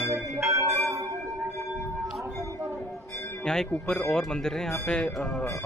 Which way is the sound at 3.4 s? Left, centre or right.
Centre.